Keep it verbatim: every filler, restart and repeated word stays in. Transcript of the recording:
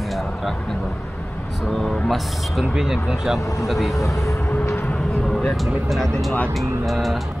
Nangyari, traffic na doon. So, mas convenient kung siya ang pupunta dito. So, yan, gamit na natin yung ating uh,